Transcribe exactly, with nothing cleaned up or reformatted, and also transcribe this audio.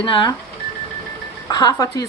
Na half a teaspoon.